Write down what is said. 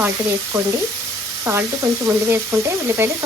Salt వేసుకోండి. Salt కొంచెం ముందు వేసుకుంటే ఉల్లిపాయలు.